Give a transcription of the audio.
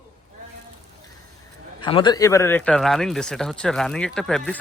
আমাদের এবারের একটা রানিং ড্রেস, এটা হচ্ছে রানিং একটা ফ্যাব্রিক্স।